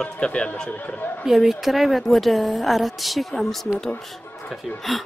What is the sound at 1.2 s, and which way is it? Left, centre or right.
A woman's voice, centre.